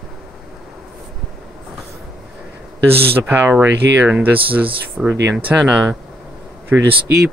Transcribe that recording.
This is the power right here, and this is for the antenna through this E